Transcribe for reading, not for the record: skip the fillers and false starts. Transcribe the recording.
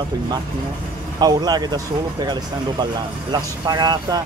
In macchina a urlare da solo per Alessandro Ballan, la sparata.